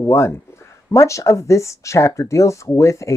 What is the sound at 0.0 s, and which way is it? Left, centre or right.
Speech, left.